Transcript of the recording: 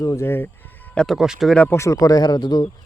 যে এত কষ্ট করে ফসল করে হেরা তো।